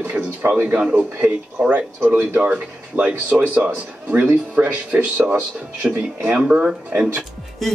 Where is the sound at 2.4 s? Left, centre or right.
Right.